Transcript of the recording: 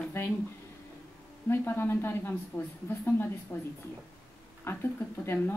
Noi, parlamentarii, v-am spus, vă stăm la dispoziție. Atât cât putem noi.